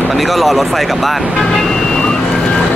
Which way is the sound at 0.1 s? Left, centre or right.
Centre.